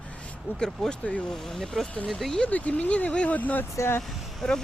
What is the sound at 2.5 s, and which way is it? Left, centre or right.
Speech, left.